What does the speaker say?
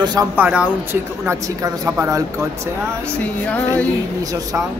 Nos han parado, un chico, una chica nos ha parado el coche. Ay, Sí, ay. Fellini, Sosa.